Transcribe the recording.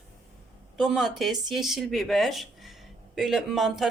Domates, yeşil biber, böyle mantar.